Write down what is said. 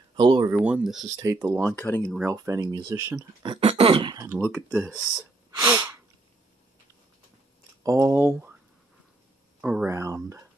Hello everyone, this is Tate the lawn cutting and railfanning musician. And look at this. All around.